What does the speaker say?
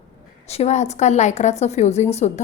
शिवाय आजकाल लायक्राचं फ्युजिंगसुद्धा.